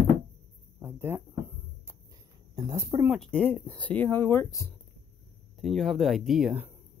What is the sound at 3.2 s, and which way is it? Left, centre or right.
Speech, centre.